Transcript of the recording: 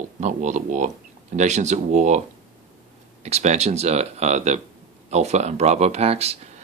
Not World at War, Nations at War expansions, the Alpha and Bravo packs.